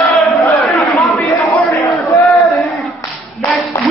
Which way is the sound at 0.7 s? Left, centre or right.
Left.